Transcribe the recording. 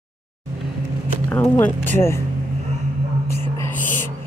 I want to.